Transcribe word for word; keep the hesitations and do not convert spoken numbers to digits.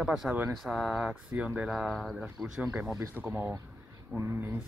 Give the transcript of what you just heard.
Ha pasado en esa acción de la, de la expulsión que hemos visto como un inicio?